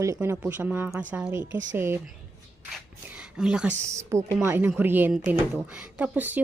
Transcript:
Uli ko na po siya, mga kasari, kasi ang lakas po kumain ng kuryente nito. Tapos yung